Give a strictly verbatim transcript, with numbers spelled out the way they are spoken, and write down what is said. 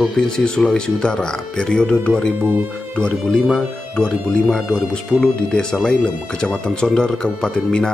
Provinsi Sulawesi Utara periode dua ribu dua ribu lima, dua ribu lima dua ribu sepuluh di Desa Lailem, Kecamatan Sonder, Kabupaten Minahasa.